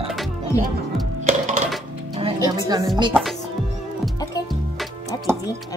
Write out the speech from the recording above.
All right, now we're gonna mix. Okay, that's easy.